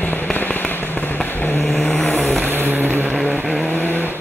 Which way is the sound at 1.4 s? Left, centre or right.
Left.